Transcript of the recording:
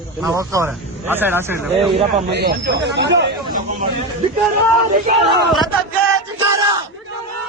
ನಾವು ಹೋಗ್ತಾವ್ರೆ. ಆ ಸೈಡ್, ಆ ಸೈಡ್. ಇರಪ್ಪ ಮುಂದೆ. ಪ್ರತಾಪ್ಗೆ ಧಿಕ್ಕಾರ.